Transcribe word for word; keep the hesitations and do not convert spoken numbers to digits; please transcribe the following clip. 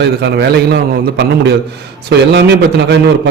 இதுக்கான வேலைகளும் அவங்க வந்து பண்ண முடியாது. ஸோ எல்லாமே பார்த்தீங்கன்னாக்கா இன்னும் ஒரு.